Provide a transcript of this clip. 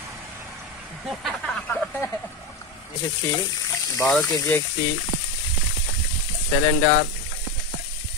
এসেছি 12 কেজি একটি সিলিন্ডার।